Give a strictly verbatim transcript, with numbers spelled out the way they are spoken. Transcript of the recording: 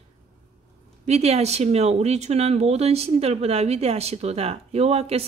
위대하시며 우리 주는 모든 신들보다 위대하시도다. 여호와께서.